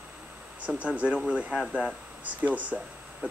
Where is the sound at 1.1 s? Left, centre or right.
Centre.